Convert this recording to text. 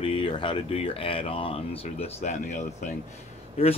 or how to do your add-ons or this, that, and the other thing. There is